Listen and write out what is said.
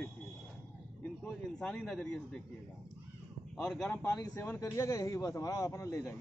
देखिएगा, इनको इंसानी नज़रिए से देखिएगा और गर्म पानी का सेवन करिएगा, यही बस हमारा, अपना ले जाइए।